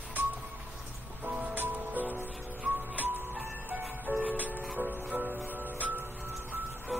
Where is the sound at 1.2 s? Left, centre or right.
Right.